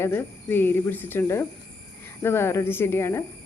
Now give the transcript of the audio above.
അത് വേര് പിടിച്ചിട്ടുണ്ട്. ഇത് വേറൊരു ചെടിയാണ്.